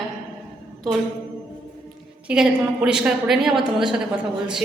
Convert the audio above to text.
তোল। ঠিক আছে, তোমরা পরিষ্কার করে নিয়ে আবার তোমাদের সাথে কথা বলছি।